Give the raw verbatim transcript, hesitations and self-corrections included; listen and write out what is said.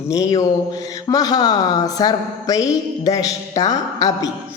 പിന്നെയോ മഹാസർപ്പൈ ദഷ്ട അപി.